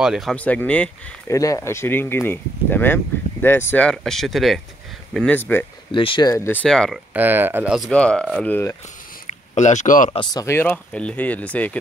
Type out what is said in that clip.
حوالي 5 جنيه إلى 20 جنيه. تمام، ده سعر الشتلات. بالنسبة لسعر الأشجار الصغيرة اللي هي اللي زي كده.